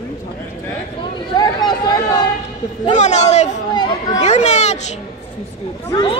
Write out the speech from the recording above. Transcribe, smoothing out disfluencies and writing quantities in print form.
Circle, circle. Come on, Olive. Your match.